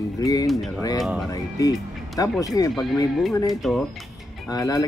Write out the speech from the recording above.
Green, red variety. Tapos ngayon, pag may bunga na ito, lalagyan.